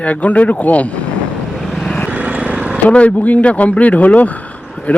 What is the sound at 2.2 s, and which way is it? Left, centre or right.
Vehicle, right.